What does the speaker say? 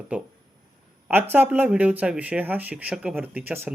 करतो. आजचा आपला व्हिडिओचा विषय हा शिक्षक भरतीच्या.